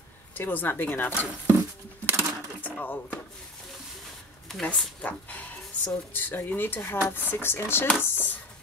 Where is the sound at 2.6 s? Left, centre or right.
Left.